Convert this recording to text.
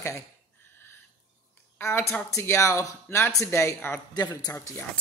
Okay. I'll talk to y'all. Not today. I'll definitely talk to y'all.